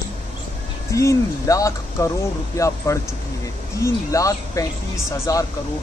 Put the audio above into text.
3 लाख करोड़ रुपया बढ़ चुकी है, 3,35,000 करोड़।